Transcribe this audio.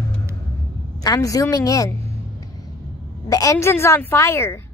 I'm zooming in. The engine's on fire.